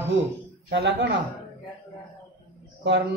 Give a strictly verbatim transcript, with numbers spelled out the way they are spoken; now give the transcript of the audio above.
ହେଲା କଣ? କର୍ଣ୍ଣ।